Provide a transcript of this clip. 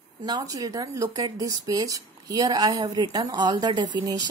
Now children, look at this page. Here I have written all the definitions.